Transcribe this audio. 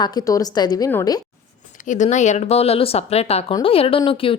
ಹಾಕಿ ತೋರಿಸ್ತಾ ಇದ್ದೀವಿ ನೋಡಿ. ಇದನ್ನು ಎರಡು ಬೌಲಲ್ಲೂ ಸಪ್ರೇಟ್ ಹಾಕೊಂಡು ಎರಡನ್ನೂ ಕ್ಯೂ.